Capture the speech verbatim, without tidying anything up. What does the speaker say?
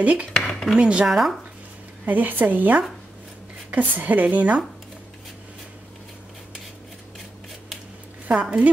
المنجره هذه حتى هي كتسهل علينا. فاللي.